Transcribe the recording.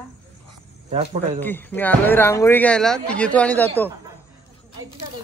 नक्की. मी आलोय रांगोळी घ्यायला, ती घेतो आणि जातो.